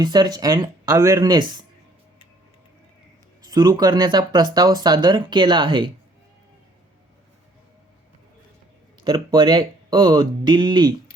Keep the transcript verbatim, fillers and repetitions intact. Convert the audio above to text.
Research and Awareness सुरू करण्याचा प्रस्ताव सादर केला आहे? तर पर्याय अ, दिल्ली.